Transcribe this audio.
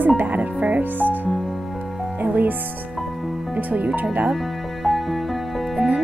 Wasn't bad at first. At least until you turned up. And then